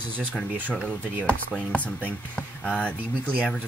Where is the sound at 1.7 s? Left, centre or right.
Centre.